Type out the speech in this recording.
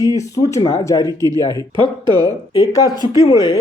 सूचना जारी केली आहे. फक्त एका चुकीमुळे.